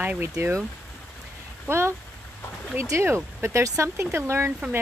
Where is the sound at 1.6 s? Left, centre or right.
Right.